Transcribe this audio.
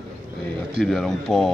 Attilio era un po'